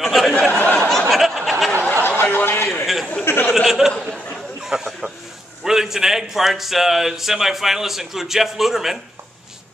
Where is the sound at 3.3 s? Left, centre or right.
Left.